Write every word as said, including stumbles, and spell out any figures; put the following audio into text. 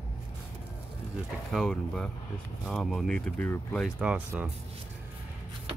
It's just a coating, but this almost need to be replaced also.